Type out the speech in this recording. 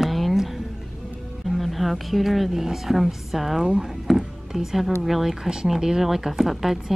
And then how cute are these from So? These have a really cushiony, these are like a footbed.